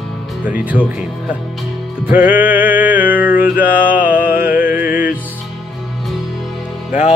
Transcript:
Then he took him to paradise. Now.